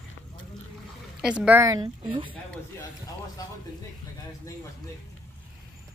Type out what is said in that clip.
It's burned. Yeah, the guy was here. I was talking to Nick. The guy's name was Nick.